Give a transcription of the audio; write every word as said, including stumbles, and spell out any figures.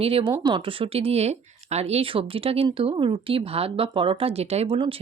এবং মটরশুঁটি দিয়ে। আর এই সবজিটা কিন্তু রুটি, ভাত বা পরোটা যেটাই বলুন।